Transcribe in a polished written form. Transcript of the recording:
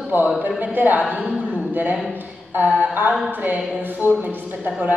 Poi permetterà di includere altre forme di spettacolarità.